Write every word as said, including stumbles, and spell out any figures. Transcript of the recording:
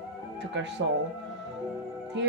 Took our soul.